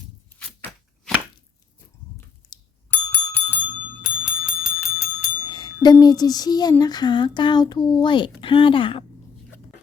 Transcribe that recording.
The Magician นะคะ9ถ้วย 5 ดาบ